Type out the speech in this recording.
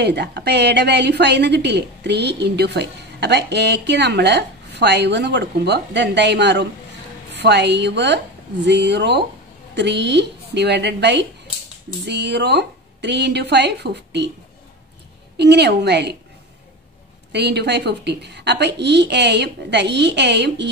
എഴുതാം. അപ്പൊ എയുടെ വാല്യൂ 5 എന്ന് കിട്ടിയില്ലേ? 3 into 5. അപ്പൊ എക്ക് നമ്മൾ 5 എന്ന് കൊടുക്കുമ്പോൾ ഇതെന്തായി മാറും? 5 0 3 divided by 0 3 into 5 15. ഇങ്ങനെയാവും value. 3 into 5 15. അപ്പൊ ഈ എയും ഈ.